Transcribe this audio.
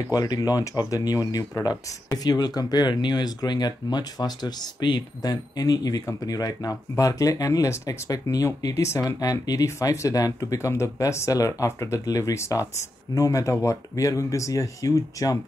Quality launch of the NIO new products. If you will compare, NIO is growing at much faster speed than any EV company right now. Barclay analysts expect NIO ET7 and ET5 sedan to become the best seller after the delivery starts. No matter what, we are going to see a huge jump.